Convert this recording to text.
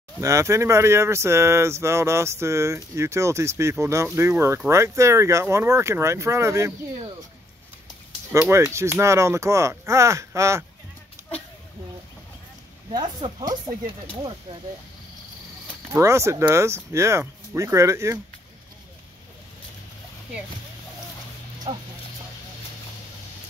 Now, if anybody ever says Valdosta utilities people don't do work, right there, you got one working right in front of you. Thank you. But wait, she's not on the clock. Ha, ha. That's supposed to give it more credit. For us, it does. Yeah, we credit you. Here. Oh.